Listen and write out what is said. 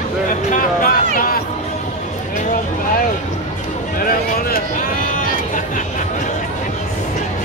Everyone failed. They don't want it.